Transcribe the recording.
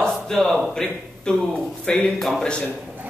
The brick to fail in compression.